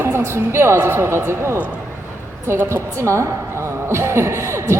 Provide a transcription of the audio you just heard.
항상 준비해 와주셔가지고 저희가 덥지만.